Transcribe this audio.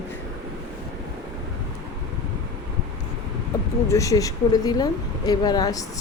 পুজো শেষ করে দিলাম। এবার আসছি।